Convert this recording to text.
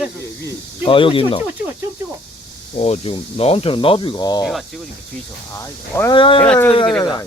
아, 여기 있나? 찍어, 찍어, 지금 찍어. 어, 지금 나한테는 나비가. 내가 찍어줄게, 주의소. 아, 이거. 아야야야야야야. 내가 찍어줄게, 내가.